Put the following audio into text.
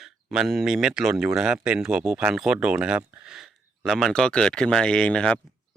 มันมีเม็ดหล่นอยู่นะครับ เป็นถั่วพูพันธุ์โคตรโด่งนะครับ แล้วมันก็เกิดขึ้นมาเองนะครับ